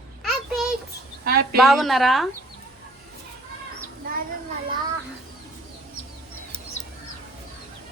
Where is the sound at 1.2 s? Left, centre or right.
Right.